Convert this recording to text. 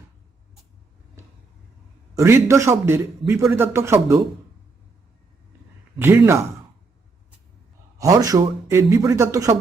ঋদ্ধ শব্দের বিপরীতার্থক শব্দ ঘৃণা। হর্ষ এর বিপরীতার্থক শব্দ।